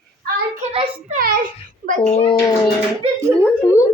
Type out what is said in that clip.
Arkadaşlar bakın. Oo.